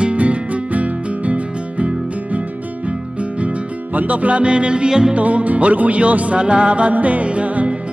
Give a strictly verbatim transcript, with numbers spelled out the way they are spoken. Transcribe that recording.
Cuando flame en el viento, orgullosa la bandera.